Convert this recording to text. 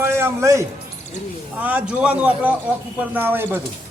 આમ લઈ આ જોવાનું, આપણા ઓખ ઉપર ના આવે એ બધું.